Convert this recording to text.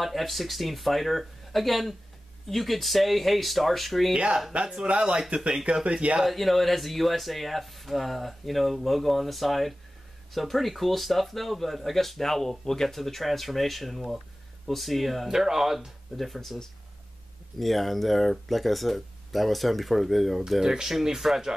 F-16 fighter. Again, you could say, hey, Starscream. Yeah, that's what I like to think of it, yeah. But, you know, it has the USAF, you know, logo on the side. So pretty cool stuff, though. But I guess now we'll get to the transformation and we'll see. They're odd. The differences. Yeah, and they're, like I said, I was saying before the video, they're extremely fragile.